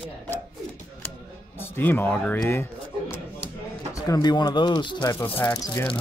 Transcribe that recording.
Steam Augury. It's going to be one of those type of packs again,